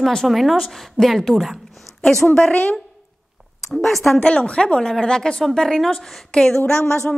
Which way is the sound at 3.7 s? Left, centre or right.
Centre.